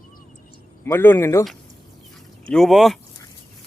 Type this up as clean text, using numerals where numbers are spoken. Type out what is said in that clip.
มาลุ้นกันดู อยู่บ่